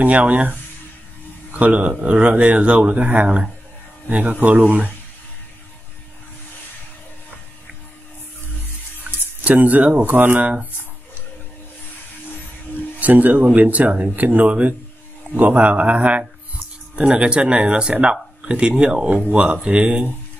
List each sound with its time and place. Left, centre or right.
0.0 s speech: right
9.4 s speech: right
10.4 s speech: right
13.0 s speech: right